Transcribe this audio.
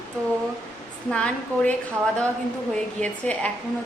তো স্নান করে খাওয়া দাওয়া কিন্তু হয়ে গিয়েছে। এখন।